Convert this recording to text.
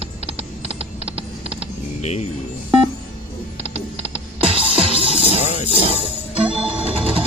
No. All right, stop it.